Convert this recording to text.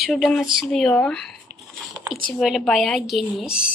Şuradan açılıyor. İçi böyle bayağı geniş.